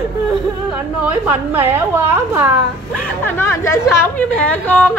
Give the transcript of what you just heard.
Anh nói mạnh mẽ quá mà. Anh nói anh sẽ sống với mẹ con.